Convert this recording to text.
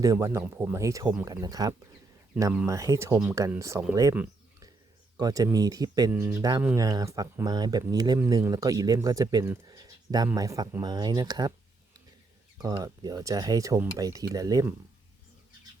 เดิมวัดหนองโพมาให้ชมกันนะครับ นำมาให้ชมกัน2เล่ม ก็จะมีที่เป็นด้ามงาฝักไม้แบบนี้เล่มหนึ่งแล้วก็อีกเล่มก็จะเป็น ด้ามไม้ฝักไม้นะครับ ก็เดี๋ยวจะให้ชมไปทีละเล่ม